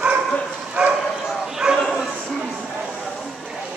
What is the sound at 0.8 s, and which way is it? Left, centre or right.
Bow-wow, right.